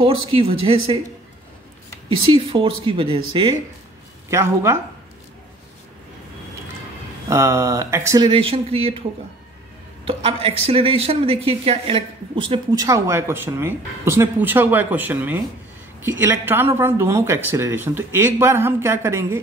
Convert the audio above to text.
Force की वजह से, इसी फोर्स की वजह से क्या होगा, एक्सेलरेशन क्रिएट होगा। तो अब एक्सेलरेशन में देखिए क्या उसने पूछा हुआ है क्वेश्चन में, उसने पूछा हुआ है क्वेश्चन में कि इलेक्ट्रॉन और प्रोटॉन दोनों का एक्सेलरेशन। तो एक बार हम क्या करेंगे,